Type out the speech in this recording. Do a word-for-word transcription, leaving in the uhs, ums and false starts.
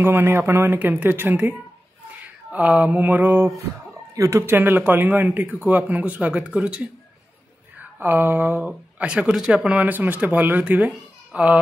ସାଙ୍ଗମାନେ, ଆପଣମାନେ କେମିତି ଅଛନ୍ତି? ମୁଁ ମୋର ୟୁଟ୍ୟୁବ୍ ଚ୍ୟାନେଲ୍ କଳିଙ୍ଗ ଆଣ୍ଟିକକୁ ଆପଣଙ୍କୁ ସ୍ୱାଗତ କରୁଛି। ଆଶା କରୁଛି ଆପଣମାନେ ସମସ୍ତେ ଭଲରେ ଥିବେ।